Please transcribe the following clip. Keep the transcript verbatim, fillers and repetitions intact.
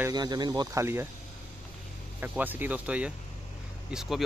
यहाँ ज़मीन बहुत खाली है। एक्वा सिटी दोस्तों ये, इसको भी।